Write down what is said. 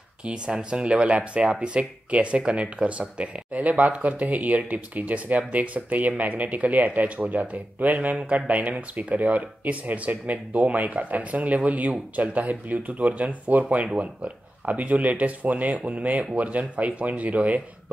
कि Samsung level app से आप इसे कैसे कनेक्ट कर सकते हैं। पहले बात करते हैं ईयर टिप्स की। जैसे कि आप देख सकते हैं ये मैग्नेटिकली अटैच हो जाते हैं। 12 mm का डायनामिक स्पीकर है और इस हेडसेट में दो माइक आते हैं। Samsung level you चलता है ब्लूटूथ वर्जन 4.1 पर। अभी जो लेटेस्ट फ़ोन है उनमें वर्जन 5.0 है।